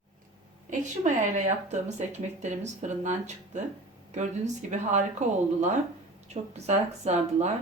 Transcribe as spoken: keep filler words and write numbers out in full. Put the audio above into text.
Ekşi maya ile yaptığımız ekmeklerimiz fırından çıktı. Gördüğünüz gibi harika oldular. Çok güzel kızardılar.